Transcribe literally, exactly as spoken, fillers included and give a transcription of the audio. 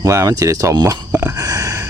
ว่ามันสิได้ซ่อมบ่